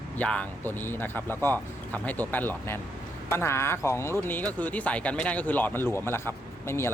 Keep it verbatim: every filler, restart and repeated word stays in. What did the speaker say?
ยางตัวนี้นะครับ แล้วก็ทำให้ตัวแป้นหลอดแน่น ปัญหาของรุ่นนี้ก็คือที่ใส่กันไม่แน่นก็คือหลอดมันหลวมมาแหละครับ ไม่มีอะไร